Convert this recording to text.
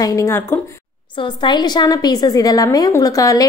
ஷைனிங்காக இருக்கும். So ஸ்டைலிஷான pieces இதெல்லாமே உங்களுக்கு.